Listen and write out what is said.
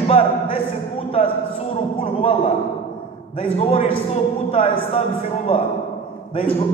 Bar 10 puta suru Kul Huvallah, da izgovoriš 100 puta Estagfirullah, da